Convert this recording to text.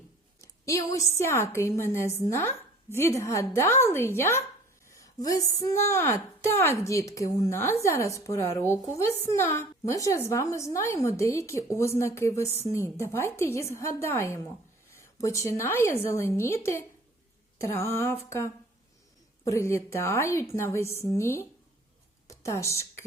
І усякий мене зна, відгадали я весна. Так, дітки, у нас зараз пора року весна. Ми вже з вами знаємо деякі ознаки весни. Давайте їх згадаємо. Починає зеленіти травка. Прилітають навесні пташки.